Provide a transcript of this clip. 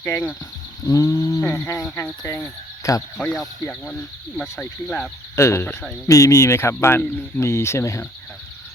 แกง อืม ห้างแกง ครับ เขาเอาเปียกมันมาใส่พริกลาบ เออ เขาก็ใส่ มีไหมครับ บ้าน มี มีใช่ไหมครับ ครับ